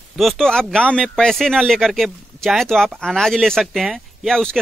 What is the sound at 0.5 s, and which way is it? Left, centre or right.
Speech, centre.